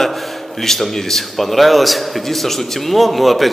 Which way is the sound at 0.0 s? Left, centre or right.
Centre.